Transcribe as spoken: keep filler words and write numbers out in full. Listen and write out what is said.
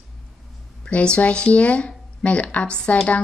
Place right here, make an upside down.